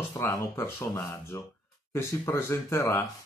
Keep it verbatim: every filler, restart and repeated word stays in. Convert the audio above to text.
Strano personaggio che si presenterà.